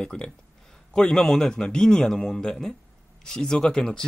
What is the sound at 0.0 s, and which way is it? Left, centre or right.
Speech, centre.